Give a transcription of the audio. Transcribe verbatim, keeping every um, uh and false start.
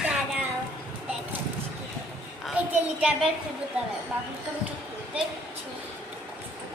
দাঁড়াও, দেখাচ্ছি। এই জেলিটা আবার খুলবো, দাঁড়াও, বাবুকে আমি খুলতে দিচ্ছি।